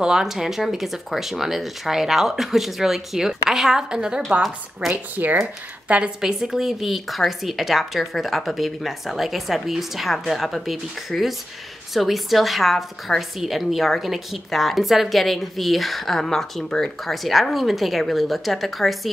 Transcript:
Full-on tantrum because of course she wanted to try it out, which is really cute. I have another box right here that is basically the car seat adapter for the UPPAbaby Mesa. Like I said, we used to have the UPPAbaby Cruise, so we still have the car seat and we are gonna keep that instead of getting the Mockingbird car seat. I don't even think I really looked at the car seat.